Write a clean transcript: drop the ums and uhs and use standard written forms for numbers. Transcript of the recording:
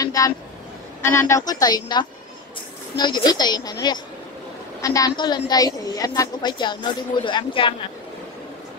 Anh đâu có tiền đâu, Nô giữ tiền thì nó anh Đan có lên đây thì anh Đan cũng phải chờ Nô đi mua đồ ăn cho ăn à.